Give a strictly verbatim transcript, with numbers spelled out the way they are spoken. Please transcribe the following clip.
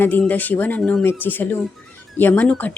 ದಿಂದ ಶಿವನನ್ನು ಮೆಚ್ಚಿಸಲು ಯಮನು.